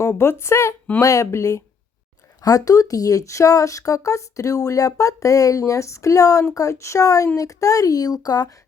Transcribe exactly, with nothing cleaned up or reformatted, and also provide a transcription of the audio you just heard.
Бо це меблі. А тут є чашка, кастрюля, пательня, склянка, чайник, тарілка.